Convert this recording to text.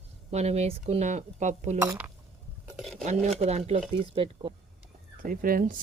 మనం వేసుకున్న పప్పులు అన్నీ ఒక దాంట్లో తీసి పెట్టుకో ఫ్రెండ్స్.